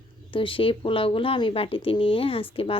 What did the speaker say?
তো সেই পোলাওগুলো আমি বাটিতে নিয়ে আজকে।